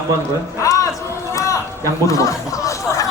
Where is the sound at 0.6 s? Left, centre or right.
Left.